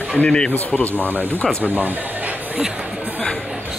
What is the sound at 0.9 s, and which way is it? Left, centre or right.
Speech, right.